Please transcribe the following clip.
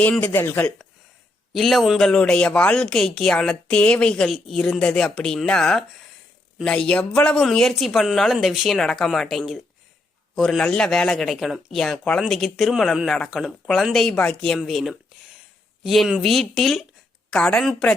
வேண்டுதல்கள் இல்லை உங்களுடைய வாழ்க்கைக்கான தேவைகள் இருந்தது அப்படின்னா, நான் எவ்வளவு முயற்சி பண்ணாலும் இந்த விஷயம் நடக்க மாட்டேங்குது. ஒரு நல்ல வேலை கிடைக்கணும், என் குழந்தைக்கு திருமணம் நடக்கணும், குழந்தை பாக்கியம் வேணும், என் வீட்டில் கடன்.